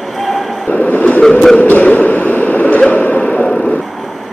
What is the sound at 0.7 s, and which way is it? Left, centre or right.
Train, left.